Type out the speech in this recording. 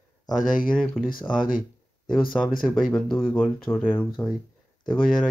आ जाएगी नहीं, पुलिस आ गई। देखो सामने से भाई बंदूक की गोली छोड़ रहे हैं, रुक जाओ भाई। देखो यार।